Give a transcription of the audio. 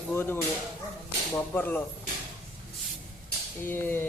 గోధుమలు, బొబ్బర్లు, ఈ.